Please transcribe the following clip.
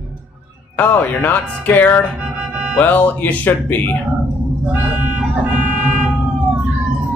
Oh, you're not scared? Well, you should be.